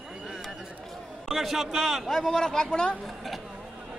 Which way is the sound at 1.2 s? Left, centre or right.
Centre.